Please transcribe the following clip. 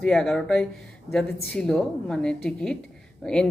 11টায় যাদের ছিল মানে টিকিট।